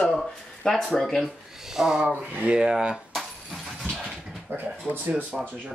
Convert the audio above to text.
So that's broken. Yeah. Okay, let's do the sponsorship.